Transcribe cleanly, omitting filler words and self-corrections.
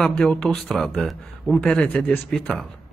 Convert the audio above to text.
De autostradă, un perete de spital.